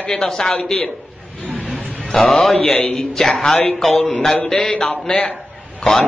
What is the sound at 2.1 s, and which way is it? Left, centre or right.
A man's voice, centre.